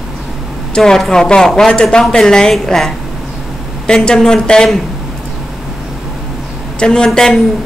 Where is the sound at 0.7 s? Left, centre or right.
Centre.